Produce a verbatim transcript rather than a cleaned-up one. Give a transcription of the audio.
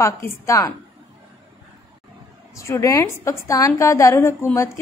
Pakistan. Students, Pakistan का दारुल हुकूमत।